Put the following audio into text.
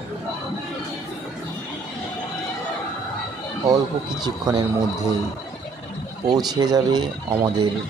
অল্প কিছুক্ষণের মধ্যেই পৌঁছে যাবে আমাদের।